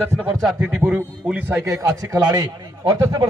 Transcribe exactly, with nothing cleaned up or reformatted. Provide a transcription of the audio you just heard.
Number चार टिबुरु उलिसाई का एक अच्छे खिलाड़ी और जर्सी नंबर।